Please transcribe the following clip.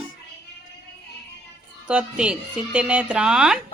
73. 70 ને 3.